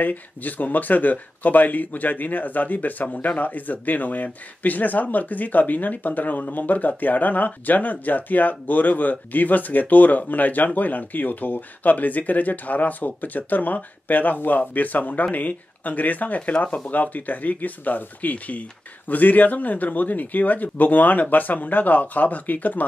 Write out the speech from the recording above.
है, जिसको मकसद कबायली मुजाहिदीन आज़ादी बिरसा मुंडा ना इज्जत देना है। पिछले साल मरकजी काबीना ने 15 नवंबर का त्याड़ा ना जनजातीय गौरव दिवस के तौर मनाए जान को ऐलान किया थो। काबिल जिक्र है 1875 में पैदा हुआ बिरसा मुंडा ने अंग्रेजों के खिलाफ बगावती तहरीक की सदारत की थी। वज़ीर आज़म नरेंद्र मोदी ने कहा है भगवान बिरसा मुंडा का ख्वाब हकीकत में।